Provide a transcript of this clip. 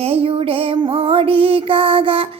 మోడీ కాగా.